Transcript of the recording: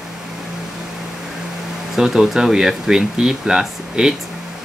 So total we have 20 plus 8.